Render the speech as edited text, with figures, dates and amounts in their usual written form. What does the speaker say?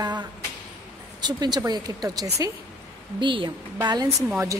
చూపించబోయే కిట్ వచ్చేసి BM balance module.